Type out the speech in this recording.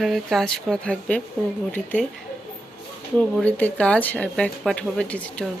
কাজ করা থাকবে পুরো বডিতে, পুরো বডিতে কাজ, আর ব্যাক পার্ট হবে ডিজিটাল।